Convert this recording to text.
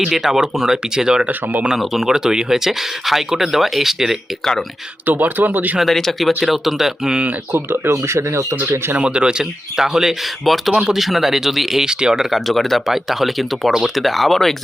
Date আবারও পুনরায় পিছিয়ে যাওয়ার একটা সম্ভাবনা নতুন করে তৈরি হয়েছে হাইকোর্টের দেওয়া এই স্টের কারণে। তো বর্তমান পজিশনে দাঁড়িয়ে চাকরি প্রার্থীরা অত্যন্ত ক্ষুব্ধ এবং বিষয়টা নিয়ে অত্যন্ত টেনশনের মধ্যে রয়েছেন। তাহলে বর্তমান পজিশনে দাঁড়িয়ে যদি এই স্টে অর্ডার কার্যকারিতা পায়, তাহলে কিন্তু পরবর্তীতে আবারও এক্সাম।